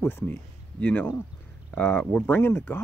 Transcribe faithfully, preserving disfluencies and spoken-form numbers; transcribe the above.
With me, you know? Uh, we're bringing the God.